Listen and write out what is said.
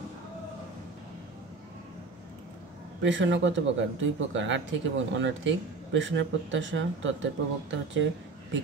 প্রেষণা কত প্রকার? দুই প্রকার, আর্থিক এবং অনার্থিক। প্রেষণের প্রত্যাশা তত্ত্বের প্রবক্তা হচ্ছে।